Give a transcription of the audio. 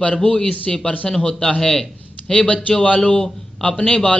प्रभु इससे प्रसन्न होता है। हे बच्चों वालों, अपने बाल।